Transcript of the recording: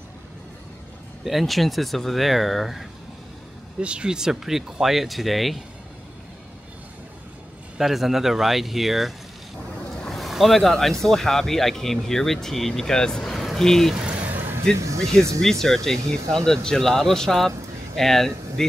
The entrance is over there. These streets are pretty quiet today. That is another ride here. Oh my god, I'm so happy I came here with T because he did his research and he found a gelato shop and they